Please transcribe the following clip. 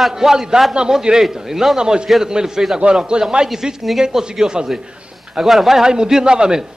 Qualidade na mão direita, e não na mão esquerda, como ele fez agora, uma coisa mais difícil que ninguém conseguiu fazer. Agora vai Raimundinho novamente.